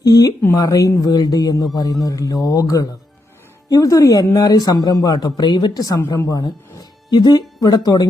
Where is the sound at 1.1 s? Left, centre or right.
Left.